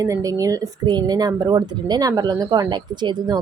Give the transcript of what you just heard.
എന്നുണ്ടെങ്കിൽ സ്ക്രീനിൽ നമ്പർ കൊടുത്തിട്ടുണ്ട്. നമ്പറിലൊന്ന് കോൺടാക്റ്റ് ചെയ്ത് നോക്കാം.